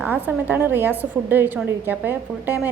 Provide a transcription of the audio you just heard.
ആ സമയത്താണ് റിയാസ് ഫുഡ് കഴിച്ചുകൊണ്ടിരിക്കുക. അപ്പോൾ ഫുൾ ടൈം.